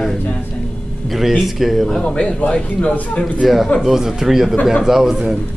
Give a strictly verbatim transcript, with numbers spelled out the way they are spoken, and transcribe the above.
Grayscale. I'm amazed why he knows everything. Yeah, those are three of the bands I was in.